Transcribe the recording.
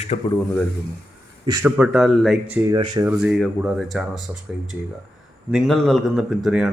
ഇഷ്ടപ്പെടുമെന്ന് കരുതുന്നു. ഇഷ്ടപ്പെട്ടാൽ ലൈക്ക് ചെയ്യുക, ഷെയർ ചെയ്യുക, കൂടാതെ ചാനൽ സബ്സ്ക്രൈബ് ചെയ്യുക. നിങ്ങൾ നൽകുന്ന പിന്തുണയാണ്.